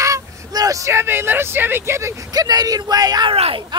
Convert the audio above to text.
Little shimmy, get the Canadian way. All right.